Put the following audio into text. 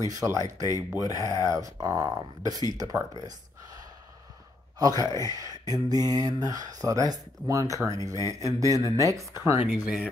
Feel like they would have defeat the purpose. Okay, and then, so that's one current event. And then the next current event.